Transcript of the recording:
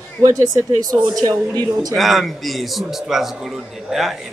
Weteeseteese otya? Owulira otya? Gambye suuti twazigolodde dda.